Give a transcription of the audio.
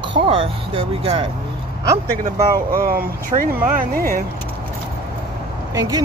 Car that we got. I'm thinking about trading mine in and getting